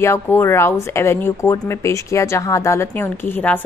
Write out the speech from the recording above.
को Rouse Avenue court में पेश किया, जहां अदालत ने उनकी हिरासत।